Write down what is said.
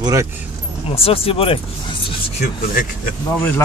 Бурек. На сръбски бурек. Сръбски бурек. Добри.